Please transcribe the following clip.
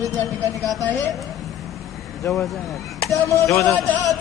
या ठिकाणी गात आहे. जवळ. जवळ.